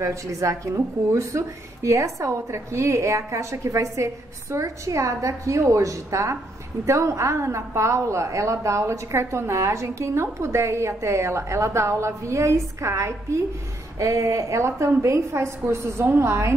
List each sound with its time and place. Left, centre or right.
0.0 s speech: right